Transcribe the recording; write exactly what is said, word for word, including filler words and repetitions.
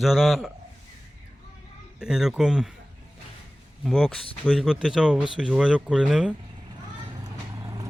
যারা এরকম বক্স তৈরি করতে চাও, অবশ্যই যোগাযোগ করে নেবে।